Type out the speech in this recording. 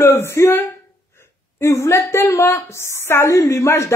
Le vieux, il voulait tellement salir l'image.